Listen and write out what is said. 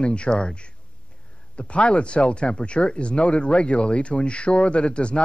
Charge. The pilot cell temperature is noted regularly to ensure that it does not